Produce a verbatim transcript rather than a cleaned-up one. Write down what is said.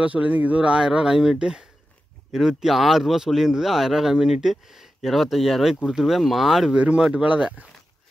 சொல்லியிருந்து இது ஒரு ஆயிரரூவா கம்மி பண்ணிட்டு இருபத்தி ஆறு ரூபா சொல்லியிருந்தது. ஆயிரரூவா கம்மி பண்ணிட்டு இருபத்தையாயிரரூவாய்க்கு கொடுத்துருவேன். மாடு வெறுமாட்டு விலை தான்.